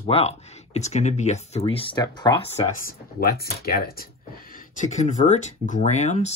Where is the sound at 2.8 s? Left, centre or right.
Left.